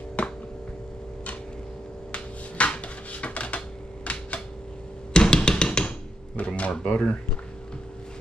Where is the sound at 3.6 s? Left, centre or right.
Left.